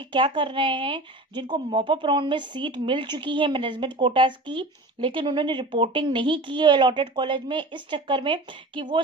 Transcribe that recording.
क्या कर रहे हैं, जिनको mop up round में सीट मिल चुकी है मैनेजमेंट कोटास की, लेकिन उन्होंने रिपोर्टिंग नहीं की है अलॉटेड कॉलेज में, इस चक्कर में कि वो